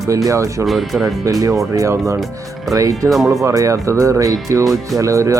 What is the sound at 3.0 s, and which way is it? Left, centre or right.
Speech, right.